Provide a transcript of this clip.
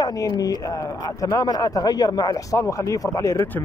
يعني اني تماما اتغير مع الحصان واخليه يفرض عليه الرتم.